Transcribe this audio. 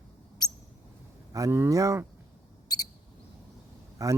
안녕.